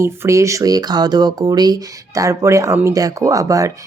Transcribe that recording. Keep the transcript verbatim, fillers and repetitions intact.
Fresh হয়ে খাওয়া দাওয়া করে তারপরে আমি দেখো আবার।